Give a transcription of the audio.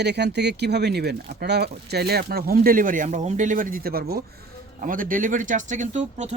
এখান থেকে কিভাবে নেবেন? আপনারা চাইলে আপনারা হোম ডেলিভারি, আমরা হোম ডেলিভারি দিতে পারবো। আমাদের ডেলিভারি চার্জটা কিন্তু প্রথম।